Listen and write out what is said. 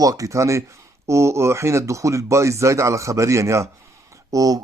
Vakit hani o hine duhulil ba'i zayde ala haberiyen ya. O.